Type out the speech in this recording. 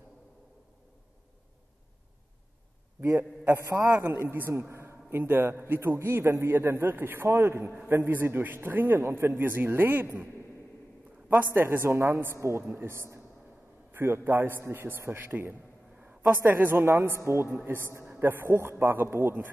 Wir erfahren in der Liturgie, wenn wir ihr denn wirklich folgen, wenn wir sie durchdringen und wenn wir sie leben, was der Resonanzboden ist für geistliches Verstehen, was der Resonanzboden ist, der fruchtbare Boden.